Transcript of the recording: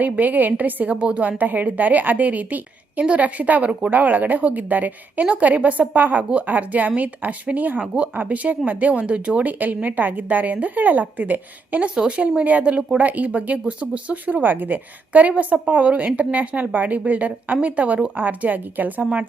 ಬೇಗ ಎಂಟ್ರಿ ಸಿಗಬಹುದು ಅಂತ ಹೇಳಿದ್ದಾರೆ. ಅದೇ ರೀತಿ ಇಂದು ರಕ್ಷಿತಾ ಅವರು ಕೂಡ ಒಳಗಡೆ ಹೋಗಿದ್ದಾರೆ. ಇನ್ನು ಕರಿಬಸಪ್ಪ ಹಾಗೂ ಆರ್ಜೆ ಅಮಿತ್, ಅಶ್ವಿನಿ ಹಾಗೂ ಅಭಿಷೇಕ್ ಮಧ್ಯೆ ಒಂದು ಜೋಡಿ ಎಲಿಮಿನೇಟ್ ಆಗಿದ್ದಾರೆ ಎಂದು ಹೇಳಲಾಗ್ತಿದೆ. ಇನ್ನು ಸೋಷಿಯಲ್ ಮೀಡಿಯಾದಲ್ಲೂ ಕೂಡ ಈ ಬಗ್ಗೆ ಗುಸುಗುಸು ಶುರುವಾಗಿದೆ. ಕರಿಬಸಪ್ಪ ಅವರು international body builder, Amit ಅವರು ಆರ್ಜೆ ಆಗಿ ಕೆಲಸ ಮಾಡ್ತಾರೆ.